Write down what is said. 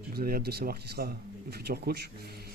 Vous avez hâte de savoir qui sera le futur coach?